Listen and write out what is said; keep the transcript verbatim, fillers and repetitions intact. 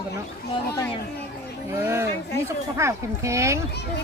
เนาะ โดยบ่เป็นหยัง เออมีสุขภาพเข้มแข็ง.